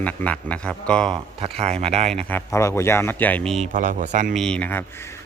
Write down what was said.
หนักๆนะครับ ก็ทักทายมาได้นะครับเพลาลอยหัวยาวน็อตใหญ่มีเพลาลอยหัวสั้นมีนะครับ